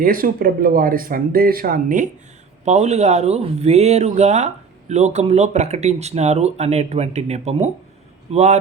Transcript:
యేసు ప్రభుల వారి సందేశాన్ని పౌలు గారు వేరుగా లోకంలో ప్రకటించినారు అనేటువంటి నెపము. వారు.